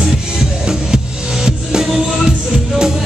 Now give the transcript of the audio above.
'Cause I never wanna listen to nobody.